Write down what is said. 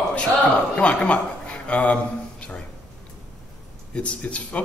Come on, come on, come on. Sorry. It's.